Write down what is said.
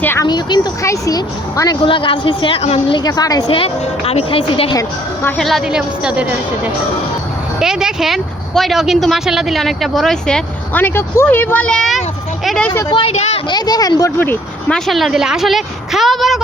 আমিও কিন্তু খাইছি, অনেকগুলো গাছ হয়েছে, আমার লিগে পাড়াইছে, আমি খাইছি। দেখেন মাশাল্লাহ দিলে বুঝতে ধরে রয়েছে। দেখেন, এই দেখেন কয়টাও কিন্তু মাশাল্লাহ দিলে অনেকটা বড় হয়েছে। অনেকে কুহি বলে, এটা হচ্ছে কয়টা। এই দেখেন বটবুটি মাশাল্লাহ দিলে আসলে খাওয়া বড়।